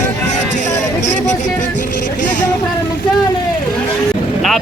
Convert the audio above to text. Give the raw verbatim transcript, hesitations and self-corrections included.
Degree first year అడ్మిషన్లు ప్రారంభించాలి. నా.